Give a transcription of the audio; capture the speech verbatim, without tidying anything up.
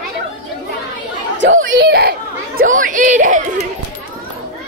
Don't eat it! Don't eat it!